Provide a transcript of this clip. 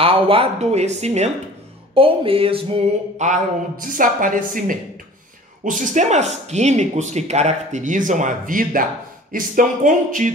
ao adoecimento ou mesmo ao desaparecimento. Os sistemas químicos que caracterizam a vida estão contidos.